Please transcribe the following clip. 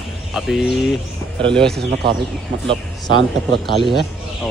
अभी railway station तो काफ़ी मतलब शांत है, पूरा खाली है।